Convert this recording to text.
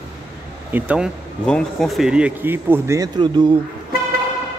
Então vamos conferir aqui por dentro do.